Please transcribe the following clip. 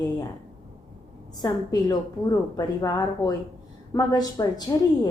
યાર. સંપીલો પૂરો પરિવાર હોય, મગજ પર જરીએ.